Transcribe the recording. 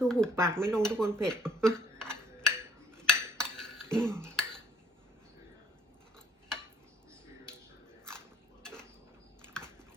คือหุบปากไม่ลงทุกคนเผ็ด